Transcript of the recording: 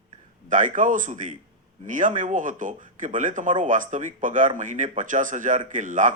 દાયકાઓ સુધી નિયમ એવો હતો કે ભલે તમારો વાસ્તવિક પગાર મહિને 50,000 કે લાખ.